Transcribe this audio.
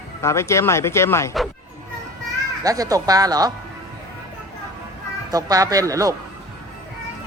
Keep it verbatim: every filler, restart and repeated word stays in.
ไปเกมใหม่ไปเกมใหม่ แล้วจะตกปลาเหรอ ตกปลาเป็นเหรอลูก